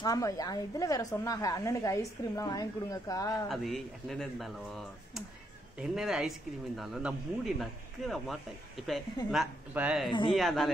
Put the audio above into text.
ஆமா, இதுல வேற சொன்னாங்க அண்ணனுக்கு ஐஸ்கிரீம்லாம் வாங்கி கொடுங்கக்கா. அது என்னென்ன இருந்தாலும், என்னென்ன ஐஸ்கிரீம் இருந்தாலும் நான் மூடி நக்கிற மாட்டேன். இப்போ நீயா இருந்தாலும்.